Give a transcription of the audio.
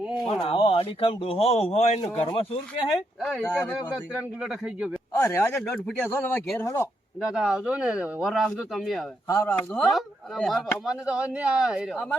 પણ આવો અડીખમ ડોહો ઉભો હોય ને ઘરમાં 100 રૂપિયા હે? એ કે ભાઈ ત્રણ કિલો ખાઈ ગયો. અ રેવા દે, 1.5 ફૂટ્યા છો ને, હવે ઘેર હડો. દાદા આવજો ને, વર રાખજો તમે હવે. હારું, આવજો હો. અને અમારે તો હવે નહીં આવે. અમારે.